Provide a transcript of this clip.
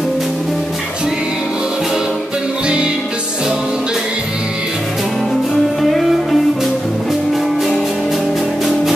She would up and leave me someday.